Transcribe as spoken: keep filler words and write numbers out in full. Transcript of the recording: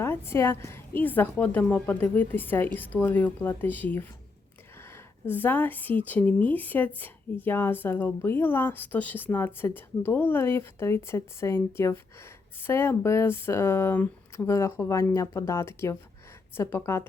І заходимо подивитися історію платежів. За січень місяць я заробила сто шістнадцять доларів тридцять центів. Це без е, вирахування податків. Це поки.